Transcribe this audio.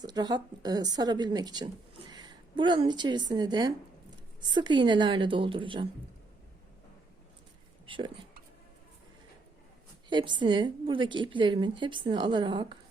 Rahat sarabilmek için. Buranın içerisini de sık iğnelerle dolduracağım. Şöyle. Hepsini, buradaki iplerimin hepsini alarak.